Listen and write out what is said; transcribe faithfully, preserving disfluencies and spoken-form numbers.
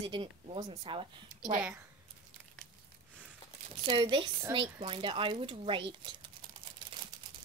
It didn't wasn't sour. Right. Yeah. So this snake winder, I would rate.